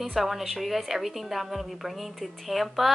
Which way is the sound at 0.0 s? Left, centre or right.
Centre.